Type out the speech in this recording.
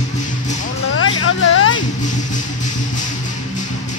เอาเลย เอาเลย